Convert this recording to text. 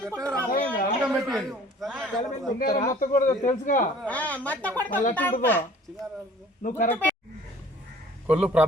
సంతకం పెట్టి సింగారం మొత్తం కూడా తెలుసుగా. మళ్ళీ ఎట్లుంటుందో. నువ్వు కరెక్ట్. కొల్లు.